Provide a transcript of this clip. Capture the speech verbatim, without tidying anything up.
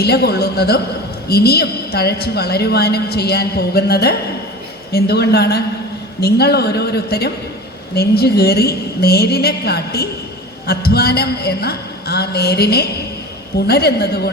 നിലകൊള്ളുന്നതും ഇനിയും തഴച്ചു വളരുവാനും ചെയ്യാൻ പോകുന്നത് എന്തുകൊണ്ടാണ്? നിങ്ങൾ ഓരോരുത്തരും നെഞ്ചു കീറി നേരിനെ കാട്ടി അധ്വാനം എന്ന ആ നേരിനെ പുണരുന്നത്.